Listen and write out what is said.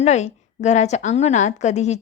मंडळी, घराच्या अंगणात कधीही.